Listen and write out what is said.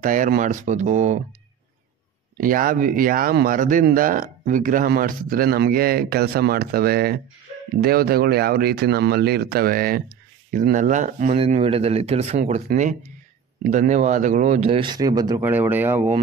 ತಯಾರು ಮಾಡಿಸ್ಬೋದು, ಯಾವ ಯಾವ ಮರದಿಂದ ವಿಗ್ರಹ ಮಾಡಿಸಿದ್ರೆ ನಮಗೆ ಕೆಲಸ ಮಾಡ್ತವೆ, ದೇವತೆಗಳು ಯಾವ ರೀತಿ ನಮ್ಮಲ್ಲಿ ಇರ್ತವೆ, ಇದನ್ನೆಲ್ಲ ಮುಂದಿನ ವೀಡಿಯೋದಲ್ಲಿ ತಿಳಿಸ್ಕೊಂಡು ಕೊಡ್ತೀನಿ. ಧನ್ಯವಾದಗಳು. ಜೈ ಶ್ರೀ ಭದ್ರಕಾಳಿ ಒಡೆಯ. ಓಂ.